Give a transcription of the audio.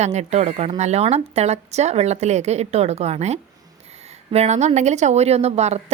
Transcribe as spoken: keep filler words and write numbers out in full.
അങ്ങ് ഇട്ട് കൊടുക്കുകയാണ്. നല്ലോണം തിളച്ച വെള്ളത്തിലേക്ക് ഇട്ട് കൊടുക്കുവാണ്. വേണമെന്നുണ്ടെങ്കിൽ ചവ്വരി ഒന്ന് വറുത്ത്.